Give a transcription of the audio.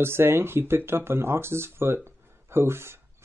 So saying, he picked up an ox's hoof.